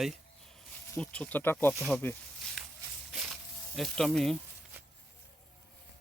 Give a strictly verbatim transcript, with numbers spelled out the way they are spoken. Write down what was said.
উচ্চতাটা কত হবে একটু আমি।